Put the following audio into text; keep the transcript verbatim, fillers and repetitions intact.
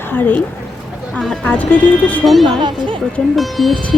ধারেই। আর আজকে যেহেতু সোমবার, তাই প্রচণ্ড ভিড় ছিল।